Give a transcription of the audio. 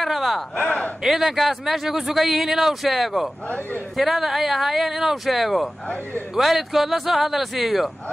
Rabaa ciidankaas meeshay ku sugan yihiin inuu sheego, tirada ay ahaayeen inuu sheego, waalidkood la soo hadal siiyo.